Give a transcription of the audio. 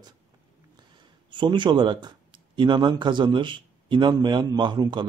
Sonuç olarak inanan kazanır, inanmayan mahrum kalır.